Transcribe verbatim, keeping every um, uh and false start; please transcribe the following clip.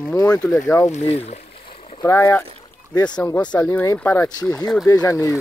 Muito legal mesmo. Praia de São Gonçalinho, em Paraty, Rio de Janeiro.